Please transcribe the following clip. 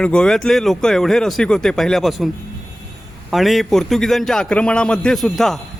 पण गोव्यातले लोक एवढे रसिक होते पहिल्यापासून आणि पोर्तुगीजांच्या आक्रमणामध्ये सुद्धा.